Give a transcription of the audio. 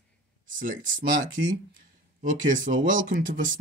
Select Smart Key. Okay, so welcome to the